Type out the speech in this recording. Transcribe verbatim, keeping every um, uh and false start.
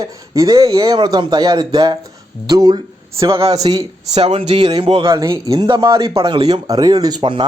இதே ஏஎம் ரத்னம் தயாரித்த தூள், Sivakasi, seven G, rainbow colony இந்த மாதிரி படங்களையும் ரீரிலீஸ் பண்ணால்.